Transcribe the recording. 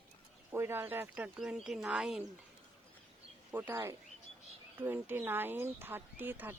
ওই ডালটা একটা 29, ওটায় 29, 30, 30।